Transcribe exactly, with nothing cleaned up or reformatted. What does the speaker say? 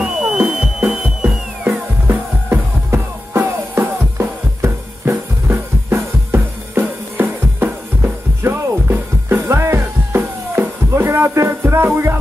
Joe, Lance, looking out there tonight, we got.